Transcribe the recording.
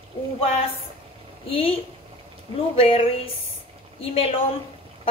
Uvas y blueberries y melón.